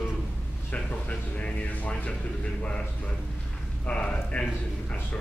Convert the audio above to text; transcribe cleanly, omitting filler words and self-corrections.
Central Pennsylvania, winds up through the Midwest, but ends in Astoria.